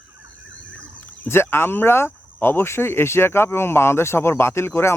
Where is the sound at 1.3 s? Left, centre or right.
Left.